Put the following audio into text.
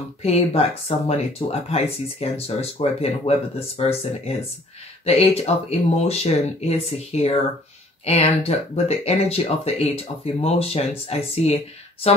Pay back some money to a Pisces, Cancer, Scorpion, whoever this person is. The Eight of Emotion is here. And with the energy of the Eight of Emotions, I see some.